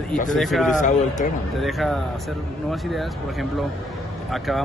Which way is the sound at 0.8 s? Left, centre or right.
Left.